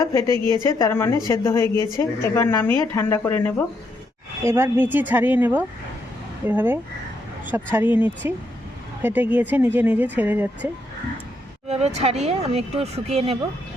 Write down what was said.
ফেটে গিয়েছে, তার মানে সেদ্ধ হয়ে গিয়েছে। এবার নামিয়ে ঠান্ডা করে নেব। এবার বিচি ছাড়িয়ে নেব। এভাবে সব ছাড়িয়ে নিচ্ছি। ফেটে গিয়েছে, নিজে নিজে ছেড়ে যাচ্ছে। এভাবে ছাড়িয়ে আমি একটু শুকিয়ে নেব।